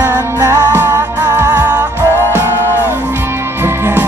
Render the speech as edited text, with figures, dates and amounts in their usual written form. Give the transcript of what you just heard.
Na, oh.